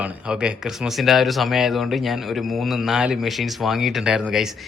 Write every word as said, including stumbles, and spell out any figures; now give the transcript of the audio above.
Okay, ക്രിസ്മസിന്റെ ആ ഒരു സമയമായതുകൊണ്ട് ഞാൻ ഒരു മൂന്ന് നാല് മെഷീൻസ് വാങ്ങിയിട്ടുണ്ടായിരുന്നു ഗൈസ്.